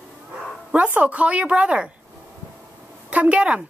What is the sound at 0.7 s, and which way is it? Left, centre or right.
A woman's voice, centre.